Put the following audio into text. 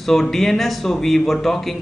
So DNS, so we were talking.